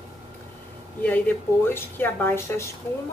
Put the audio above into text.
E aí depois que abaixa a espuma,